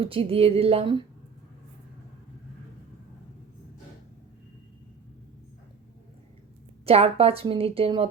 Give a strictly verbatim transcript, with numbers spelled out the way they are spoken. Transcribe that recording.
কুচি দিয়ে দিলাম। চার পাঁচ মিনিটের মতো।